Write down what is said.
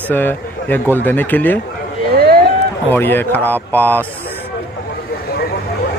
एक गोल देने के लिए, और ये खराब पास।